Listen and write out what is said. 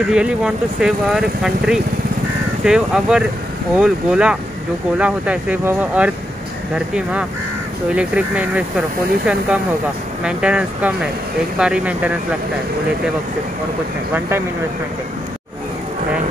Really want to save our country, save our whole गोला, जो गोला होता है, save our अर्थ, धरती माँ, तो इलेक्ट्रिक में इन्वेस्ट करो। पोल्यूशन कम होगा, मेंटेनेंस कम है, एक बार ही मेंटेनेंस लगता है वो लेते वक्त सिर्फ, और कुछ नहीं, one time investment है।